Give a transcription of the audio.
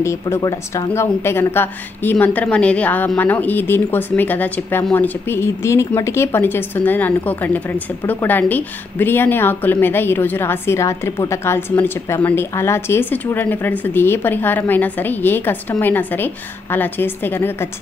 ఎప్పుడు కూడా స్ట్రాంగ్గా ఉంటే కనుక ఈ మంత్రం అనేది మనం ఈ దీనికోసమే కదా చెప్పాము అని చెప్పి ఈ దీనికి మటుకే పనిచేస్తుందని అనుకోకండి ఫ్రెండ్స్. ఎప్పుడు కూడా అండి బిర్యానీ ఆకుల మీద ఈరోజు రాసి రాత్రిపూట కాల్చమని చెప్పామండి. అలా చేసి చూడండి ఫ్రెండ్స్, ఇది ఏ పరిహారమైనా సరే ఏ కష్టమైనా సరే అలా చేస్తే కనుక ఖచ్చితంగా.